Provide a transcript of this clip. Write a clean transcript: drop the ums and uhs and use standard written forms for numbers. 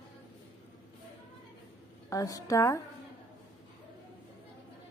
A star.